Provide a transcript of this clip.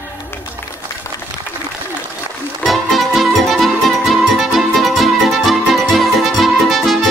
(no speech)